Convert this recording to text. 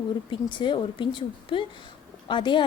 ஒரு பிஞ்சு உப்பு, அதே.